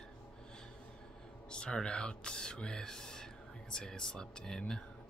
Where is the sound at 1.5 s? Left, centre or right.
Centre.